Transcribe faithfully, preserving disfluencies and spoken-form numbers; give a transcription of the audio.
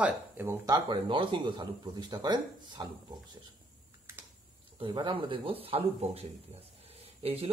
হয় এবং তারপরে নরসিংহ সালুভ প্রতিষ্ঠা করেন সালুভ বংশের। তো এবার আমরা দেখব সালুভ বংশের ইতিহাস। এই ছিল।